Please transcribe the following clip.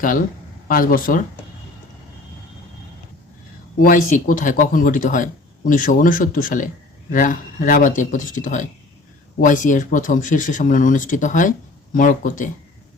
কাল 5 বছর। ওআইসি কোথায় কখন গঠিত হয়? 1969 সালে রাবাতে প্রতিষ্ঠিত হয়। ওআইসি এর প্রথম শীর্ষ সম্মেলন অনুষ্ঠিত হয় মরক্কোতে।